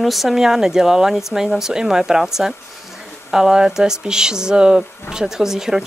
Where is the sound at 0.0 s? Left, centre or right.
Centre.